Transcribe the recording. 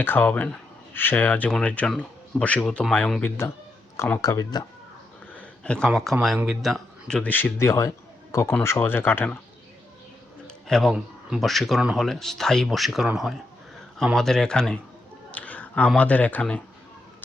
খাওয়াবেন সে আজীবনের জন্য বশীভূত মায়ং বিদ্যা, কামাখ্যা বিদ্যা। এই কামাখ্যা মায়ং বিদ্যা যদি সিদ্ধি হয় কখনো সহজে কাটে না এবং বশীকরণ হলে স্থায়ী বশীকরণ হয়। আমাদের এখানে।